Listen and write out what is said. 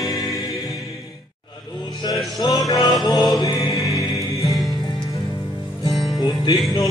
Duše što ga voli. Utihnulo.